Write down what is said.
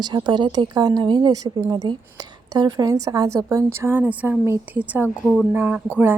माझ्या परत एका नवीन रेसिपीमध्ये. तर फ्रेंड्स, आज आपण छान असा मेथीचा घोळा.